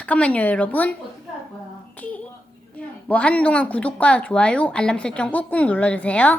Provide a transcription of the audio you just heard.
잠깐만요, 여러분. 뭐 하는 동안 구독과 좋아요, 알람 설정 꾹꾹 눌러주세요.